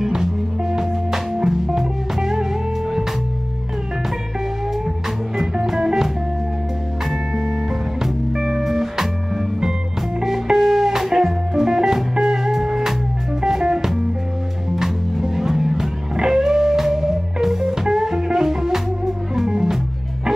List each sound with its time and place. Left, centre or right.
0.0 s music: centre
5.6 s music: centre
7.3 s music: centre
10.2 s music: centre